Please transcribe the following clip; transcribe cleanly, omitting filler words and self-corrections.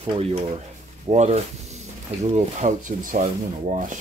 For your water. Has a little pouch inside. I'm going to wash.